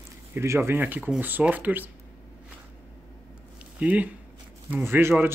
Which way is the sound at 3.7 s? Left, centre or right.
Centre.